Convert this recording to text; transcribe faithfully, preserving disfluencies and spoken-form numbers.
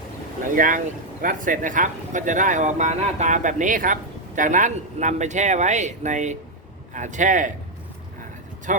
หนังยางรัดเสร็จนะครับ ก็จะได้ออกมาหน้าตาแบบนี้ครับ จากนั้นนำไปแช่ไว้ใน อ่าแช่ อ่าช่อง